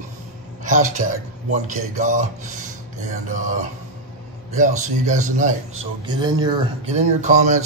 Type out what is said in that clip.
Hashtag 1K GAW. And yeah, I'll see you guys tonight. So get in your comments.